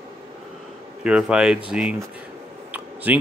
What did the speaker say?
Purified zinc. Zinc.